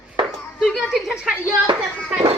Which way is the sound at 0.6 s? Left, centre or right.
Centre.